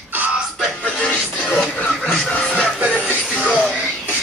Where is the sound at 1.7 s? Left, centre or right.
Left.